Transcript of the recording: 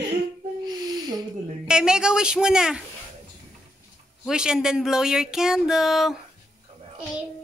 Okay, make a wish muna. Wish and then blow your candle.